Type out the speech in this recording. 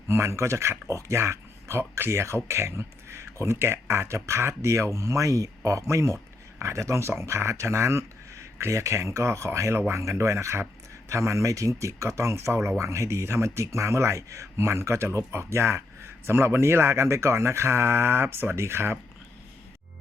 มันก็จะขัดออกยาก เพราะเคลียร์เขาแข็ง ขนแกะอาจจะ part เดียวไม่ออกไม่หมด อาจจะต้อง2 part ฉะนั้น เคลียร์แข็งก็ขอให้ระวังกันด้วยนะครับ ถ้ามันไม่ทิ้งจิกก็ต้องเฝ้าระวังให้ดี ถ้ามันจิกมาเมื่อไหร่ มันก็จะลบออกยากสำหรับวันนี้ลากันไปก่อนนะครับ สวัสดีครับ